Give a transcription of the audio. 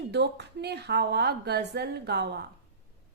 দক্ষিণে হাওয়া গজল গাওয়া।